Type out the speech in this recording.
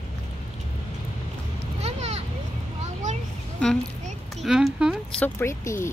Mama, flowers so pretty. So pretty.